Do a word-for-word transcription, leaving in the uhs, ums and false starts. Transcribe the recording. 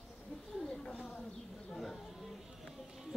Ναι.